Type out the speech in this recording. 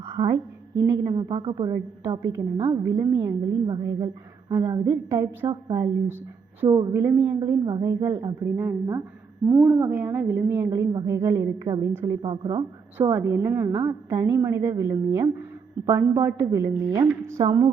Hi, இன்றைக்கி நம்ம பார்க்க போகிற டாபிக் என்னென்னா விழுமியங்களின் வகைகள், அதாவது types of values. So விழுமியங்களின் வகைகள் அப்படின்னா என்னென்னா, மூணு வகையான விழுமியங்களின் வகைகள் இருக்குது அப்படின்னு சொல்லி பார்க்குறோம். ஸோ அது என்னென்னா, தனி மனித விழுமியம், பண்பாட்டு விழுமியம், சமூக.